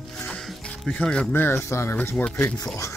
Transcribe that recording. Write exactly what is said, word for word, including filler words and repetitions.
Becoming a marathoner was more painful.